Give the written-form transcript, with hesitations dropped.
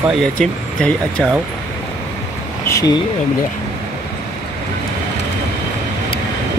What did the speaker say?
يتم تهيئة تاعو شيء مليح.